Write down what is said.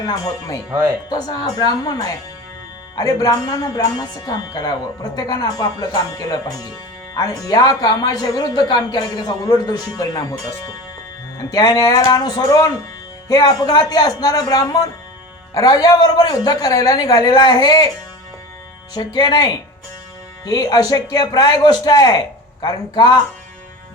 परिणाम होत नाही. होय. तसा हा ब्राह्मण आहे. अरे, ब्राह्मणानं ब्राह्मणाचं काम करावं, प्रत्येकानं आपापलं काम केलं पाहिजे आणि या कामाच्या विरुद्ध काम केलं की त्याचा उलटदोषी परिणाम होत असतो. आणि त्या न्यायाला अनुसरून हे अपघाती असणारा ब्राह्मण राजाबरोबर युद्ध करायला निघालेला आहे. शक्य नाही, ही अशक्य प्राय गोष्ट आहे. कारण का?